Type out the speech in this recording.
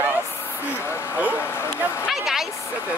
Hi guys.